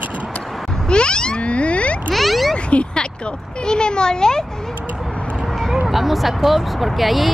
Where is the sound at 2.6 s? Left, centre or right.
Left.